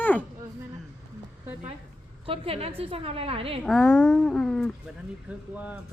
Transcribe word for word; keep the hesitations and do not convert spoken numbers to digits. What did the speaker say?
เออแม่นละเคยไป คนเขตนั้นซื้อซะเฮาหลายๆนี่ เอออืม บัดนี้คือว่า.